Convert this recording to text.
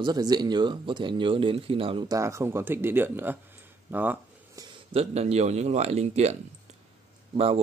Rất là dễ nhớ, có thể nhớ đến khi nào chúng ta không còn thích đĩa điện nữa. Đó, rất là nhiều những loại linh kiện bao gồm.